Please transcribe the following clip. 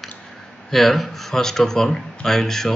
Here first of all I will show.